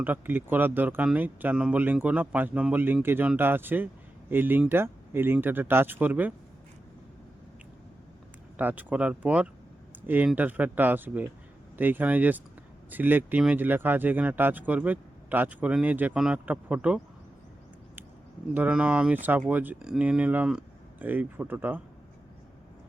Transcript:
ওটা ক্লিক করার দরকার নেই, 4 নম্বর লিঙ্কও না, 5 নম্বর লিঙ্কে যেনটা আছে এই লিঙ্কটাতে টাচ করবে। টাচ করার পর এই ইন্টারফেসটা আসবে। তো এইখানে যে সিলেক্ট ইমেজ লেখা আছে এখানে টাচ করবে। টাচ করে নিয়ে যে কোনো একটা ফটো, ধরে নাও আমি সাপোজ নিয়ে নিলাম এই ফটোটা।